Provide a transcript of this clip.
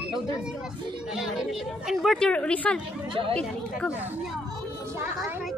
Invert your Rizal. Okay, go.